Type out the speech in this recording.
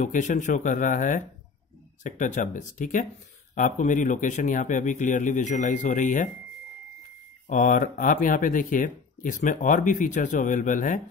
Location show कर रहा है सेक्टर 26, ठीक है। आपको मेरी लोकेशन यहाँ पे अभी क्लियरली विजुअलाइज हो रही है। और आप यहाँ पे देखिए इसमें और भी फीचर्स जो अवेलेबल हैं।